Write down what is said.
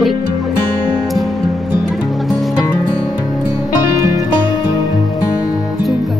Zoom.